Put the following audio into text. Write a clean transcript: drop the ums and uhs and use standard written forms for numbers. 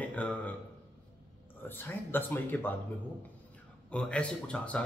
शायद 10 मई के बाद में हो, ऐसे कुछ आसार।